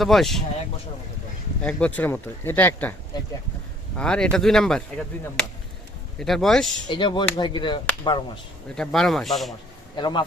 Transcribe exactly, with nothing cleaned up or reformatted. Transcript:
বয়স? হ্যাঁ, এক বছরের মতো বয়স। এক বছরের মতো। এটা একটা। এটা একটা। আর এটা দুই নাম্বার। এটা দুই নাম্বার। এটার বয়স? এটা বয়স ভাই কিরে বারো মাস। এটা বারো মাস। বারো মাস। এর।